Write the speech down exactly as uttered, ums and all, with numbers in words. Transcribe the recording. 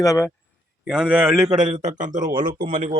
ಇದಾವೆ. ಏನಂದರೆ ಹಳ್ಳಿ ಕಡೆ ಇರ್ತಕ್ಕಂಥವ್ರು ಹೊಲಕ್ಕೂ ಮನೆಗೂ.